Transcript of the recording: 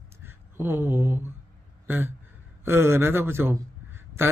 โอ้โห นะ เออนะท่านผู้ชม